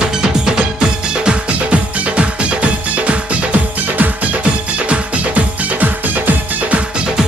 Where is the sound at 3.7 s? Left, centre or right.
Right.